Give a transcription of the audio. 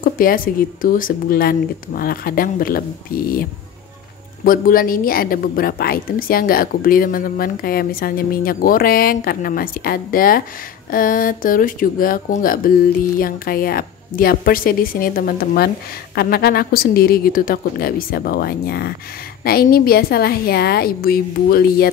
Cukup ya segitu sebulan gitu, malah kadang berlebih. Buat bulan ini ada beberapa items yang nggak aku beli teman-teman, kayak misalnya minyak goreng karena masih ada. Terus juga aku nggak beli yang kayak diapers ya di sini teman-teman, karena kan aku sendiri gitu takut nggak bisa bawanya. Nah ini biasalah ya ibu-ibu lihat.